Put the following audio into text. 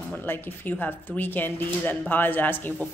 Like if you have 3 candies and Bha is asking for